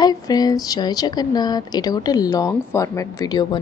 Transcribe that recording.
High friends, ଜୟ ଜଗନ୍ନାଥ। ଏଇଟା ଗୋଟେ long format video.